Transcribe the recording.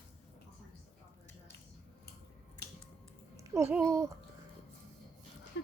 I'll find us the proper address. Oho.